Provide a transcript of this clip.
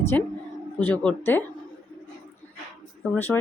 পুজো করতে। তোমরা সবাই।